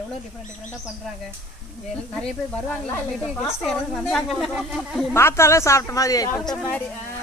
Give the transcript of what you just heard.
எவ்வளோ டிஃப்ரெண்ட் டிஃப்ரெண்ட்டாக பண்ணுறாங்க. நிறைய பேர் வருவாங்களா வீட்டுக்கு கெஸ்ட் யாராவது வந்தாங்கன்னா? பார்த்தாலே சாப்பிட்ட மாதிரி ஆயிப்போச்சு. மாதிரி.